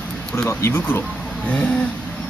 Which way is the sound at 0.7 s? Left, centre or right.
Left.